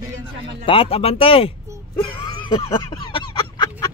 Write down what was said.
Tat, abante!